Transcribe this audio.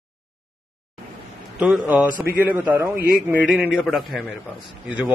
तो सभी के लिए बता रहा हूँ, ये एक made in India product है मेरे पास। ये जो।